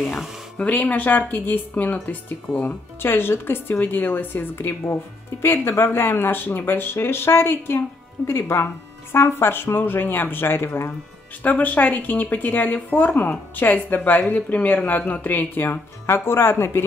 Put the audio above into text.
Время жарки 10 минут истекло. Часть жидкости выделилась из грибов. Теперь добавляем наши небольшие шарики к грибам. Сам фарш мы уже не обжариваем. Чтобы шарики не потеряли форму, часть добавили примерно 1/3. Аккуратно